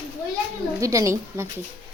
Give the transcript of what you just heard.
Beta নেই নাকি?